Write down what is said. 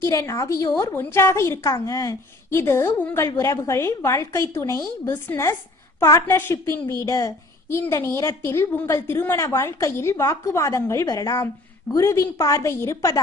சுக்கிரன் ஆகியோர் ஒன்றாக இருக்காங்க. இது உங்கள் உறவுகள், வாழ்க்கை துணை, பிசினஸ் பார்ட்னர்ஷிப்பின் வீடு. இந்த நேரத்தில் உங்கள் திருமண வாழ்க்கையில் வாக்குவாதங்கள் வரலாம். குருவின் பார்வை இருப்பதால்.